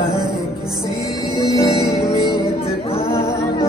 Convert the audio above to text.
किसी मीत का।